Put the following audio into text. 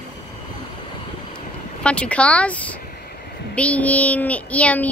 Front two cars being EMU.